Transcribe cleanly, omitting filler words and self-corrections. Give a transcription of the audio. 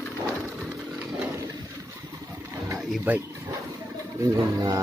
Mga e-bike. Yun yung mga